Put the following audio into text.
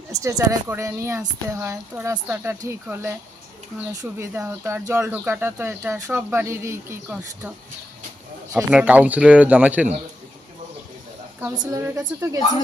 স্ট্রেচারে করে নিয়ে আসতে হয়। তো রাস্তাটা ঠিক হলে মানে সুবিধা হতো। আর জল ঢোকাটা তো এটা সব বাড়িরই কি কষ্ট। আপনার কাউন্সিলর জানাচ্ছেন? কাউন্সিলরের কাছে তো গেছি।